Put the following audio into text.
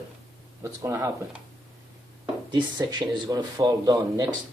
What's going to happen? This section is going to fall down next.